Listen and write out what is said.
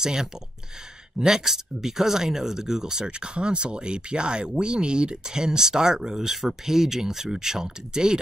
Sample. Next, because I know the Google Search Console API, we need 10 start rows for paging through chunked data.